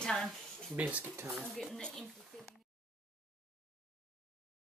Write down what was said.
Time. Biscuit time. I'm getting the empty feeling.